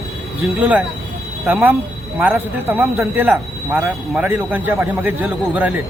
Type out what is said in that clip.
जिंकलेलो आहे. तमाम महाराष्ट्रातील तमाम जनतेला मराठी लोकांच्या पाठीमागे जे लोक उभे राहिले.